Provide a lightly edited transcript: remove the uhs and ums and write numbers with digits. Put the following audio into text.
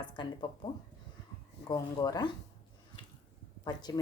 కందిపప్పు, గోంగూర, పచ్చిమిర్చి.